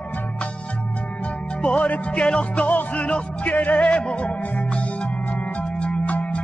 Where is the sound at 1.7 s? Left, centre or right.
Left.